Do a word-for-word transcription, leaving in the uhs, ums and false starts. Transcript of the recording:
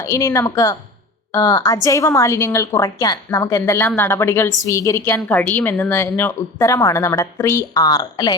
ഇനി നമുക്ക് അജൈവ മാലിന്യങ്ങൾ കുറയ്ക്കാൻ നമുക്ക് എന്തെല്ലാം നടപടികൾ സ്വീകരിക്കാൻ കഴിയുമെന്നതിന് ഉത്തരമാണ് നമ്മുടെ ത്രീ ആർ, അല്ലേ?